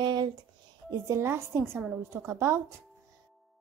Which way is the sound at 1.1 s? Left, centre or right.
Right.